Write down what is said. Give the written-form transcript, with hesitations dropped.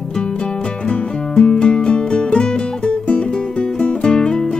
(no speech)